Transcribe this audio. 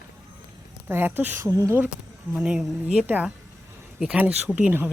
তা এত সুন্দর মানে ইয়েটা এখানে শুটিং হবে।